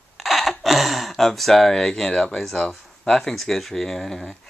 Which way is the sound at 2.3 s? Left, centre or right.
Centre.